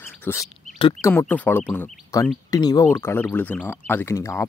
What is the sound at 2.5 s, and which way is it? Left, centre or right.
Speech, left.